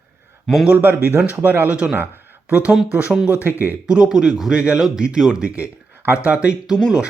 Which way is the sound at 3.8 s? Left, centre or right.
Centre.